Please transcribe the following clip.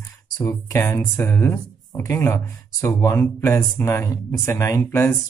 So cancel, ஓகேங்களா? So 1 plus 9, 9 plus.